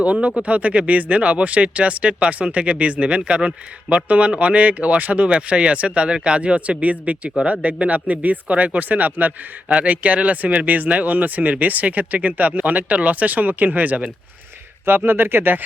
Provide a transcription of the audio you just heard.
অন্য কোথাও থেকে বীজ নেন, অবশ্যই ট্রাস্টেড পারসন থেকে বীজ নেবেন, কারণ বর্তমান অনেক অসাধু ব্যবসায়ী আছে, তাদের কাজই হচ্ছে বীজ বিক্রি করা। দেখবেন আপনি বীজ ক্রয় করছেন, আপনার আর এই কেরালা সিমের বীজ নাই, অন্য সিমের বীজ, সেক্ষেত্রে কিন্তু আপনি অনেকটা লসের সম্মুখীন হয়ে যাবেন। তো আপনাদেরকে।